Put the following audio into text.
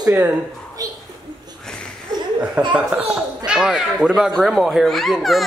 Spin. All right, what about Grandma here? We getting Grandma.